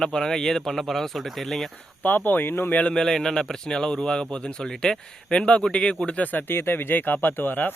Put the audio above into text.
போகிறாங்க, ஏது பண்ண போகிறாங்கன்னு சொல்லிட்டு தெரியலைங்க. பார்ப்போம் இன்னும் மேலும் மேலும் என்னென்ன பிரச்சனையெல்லாம் உருவாக போகுதுன்னு சொல்லிட்டு. வெண்பா குட்டிக்கு கொடுத்த சத்தியத்தை விஜய் காப்பாற்றுவாரா?